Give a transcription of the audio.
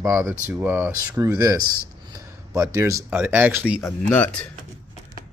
Bother to screw this, but there's actually a nut.